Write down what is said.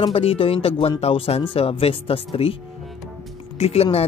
Meron pa dito yung tag 1,000 sa Vestas 3. Click lang natin.